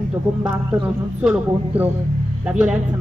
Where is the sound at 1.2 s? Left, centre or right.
Centre.